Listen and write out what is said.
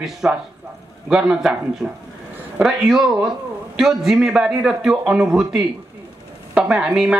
विश्वास गर्न चाहन्छु। र यो त्यो जिम्मेवारी र त्यो अनुभूति तपाईँ हामीमा।